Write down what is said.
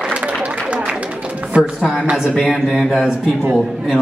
First time as a band and as people in